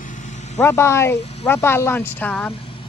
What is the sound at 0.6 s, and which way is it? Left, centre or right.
Speech, centre.